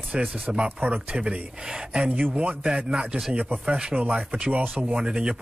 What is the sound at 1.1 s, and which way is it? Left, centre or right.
Speech, right.